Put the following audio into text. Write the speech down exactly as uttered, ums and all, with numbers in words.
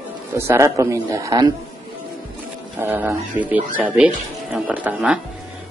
Syarat pemindahan uh, bibit cabai yang pertama,